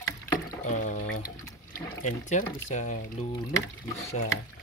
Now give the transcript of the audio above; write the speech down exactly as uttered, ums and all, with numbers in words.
uh, encer, bisa luluh, bisa.